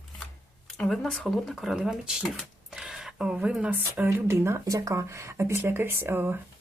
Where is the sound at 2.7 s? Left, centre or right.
Centre.